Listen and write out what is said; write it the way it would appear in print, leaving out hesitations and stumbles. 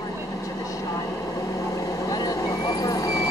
To the Shire.